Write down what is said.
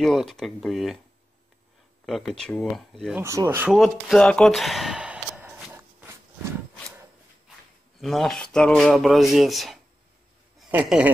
Делать, как бы, как и чего я. Ну что ж, вот так вот наш второй образец.